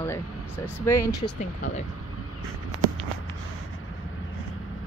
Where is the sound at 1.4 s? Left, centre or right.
Left.